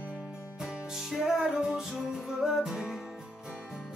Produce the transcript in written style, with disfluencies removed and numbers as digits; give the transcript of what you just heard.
The shadows over me.